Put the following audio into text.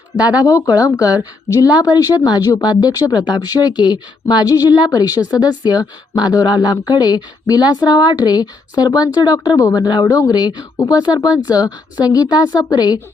दादाभाऊ कळमकर, जिल्हा परिषद माजी उपाध्यक्ष प्रताप शेळके, माजी जिल्हा परिषद सदस्य माधवराव लामखडे, विलासराव आठरे, सरपंच डॉक्टर बबनराव डोंगरे, उपसरपंच संगीता सप्रे.